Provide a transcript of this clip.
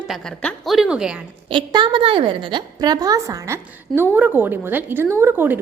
തകർക്കാൻ ഒരുങ്ങുകയാണ്. എട്ടാമതായി വരുന്നത് പ്രഭാസ് ആണ്. 100 കോടി മുതൽ 200 കോടി.